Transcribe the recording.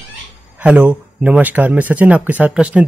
Hello नमस्कार, मैं सचिन आपके साथ प्रश्न।